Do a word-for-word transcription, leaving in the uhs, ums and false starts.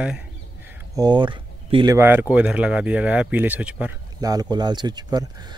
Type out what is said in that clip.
है और पीले वायर को इधर लगा दिया गया है पीले स्विच पर, लाल को लाल स्विच पर।